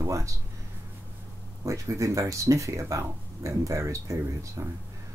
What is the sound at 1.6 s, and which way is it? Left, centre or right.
Speech, right.